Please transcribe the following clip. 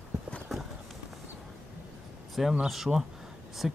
Це в нас що?